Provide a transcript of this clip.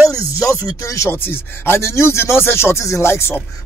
Is just with three shorties, and the news did not say shorties in like some.